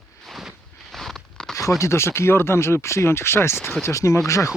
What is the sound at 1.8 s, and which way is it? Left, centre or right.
Speech, left.